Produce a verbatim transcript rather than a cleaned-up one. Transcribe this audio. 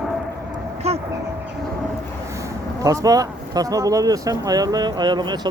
Kalk. Tasma tasma bulabilirsem ayarla ayarlamaya çalışırım.